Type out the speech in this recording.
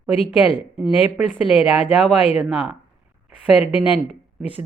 ഒരിക്കൽ നേപ്പിൾസിലെ രാജാവായിരുന്ന ഫെർഡിനൻഡ് വിശുദ്ധ.